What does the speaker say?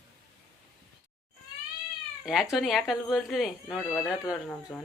ಯಾಕೆ ಸೋನಿ, ಯಾಕೆ ಅಲ್ಲಿ ಬಲ್ತೀರಿ? ನೋಡ್ರಿ, ಒದ್ರತ್ತದ ನೋಡ್ರಿ ನಮ್ಮ ಸೋನಿ.